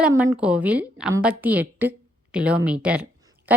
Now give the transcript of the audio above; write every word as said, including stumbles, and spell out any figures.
அம்மன் கோவில் ஐம்பத்தி எட்டு கிலோமீட்டர்.